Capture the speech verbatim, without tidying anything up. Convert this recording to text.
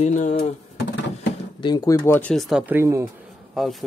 Din, din cuibul acesta primul, altfel.